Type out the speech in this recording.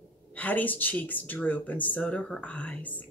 Hattie's cheeks droop and so do her eyes.